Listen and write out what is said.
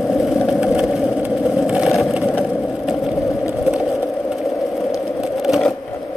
(no speech)